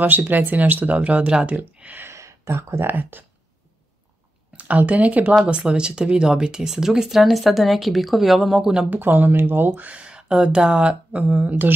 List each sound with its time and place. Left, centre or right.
0.0 s speech: right
2.0 s a sound: right
2.8 s speech: right
4.6 s speech: right; by 8.8 s centre
8.9 s speech: right